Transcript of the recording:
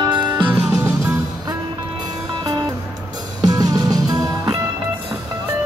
(no speech)